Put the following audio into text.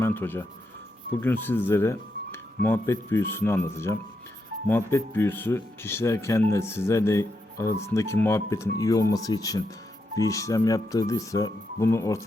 Hoca. Bugün sizlere muhabbet büyüsünü anlatacağım. Muhabbet büyüsü, kişiler kendine sizlerle arasındaki muhabbetin iyi olması için bir işlem yaptırdıysa bunu ortadan